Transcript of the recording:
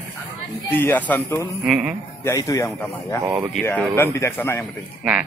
Dia santun, ya itu yang utama ya. Oh begitu. Ya, dan bijaksana yang penting. Nah,